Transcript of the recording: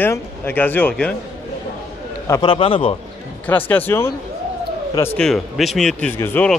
Ham gaz yo'q ekan. A, propani bor. Kraskasi yo'qmidi? Kraska yo'q. 5700 ga zo'r.